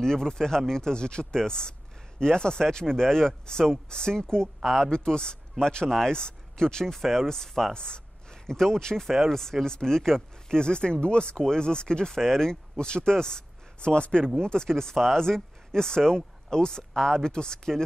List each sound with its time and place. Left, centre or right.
0.0 s speech: centre
6.9 s speech: centre
7.7 s speech: left
9.0 s speech: centre
10.6 s speech: left